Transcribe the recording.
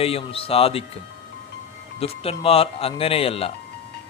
സാധിക്കും. ദുഷ്ടന്മാർ അങ്ങനെയല്ല.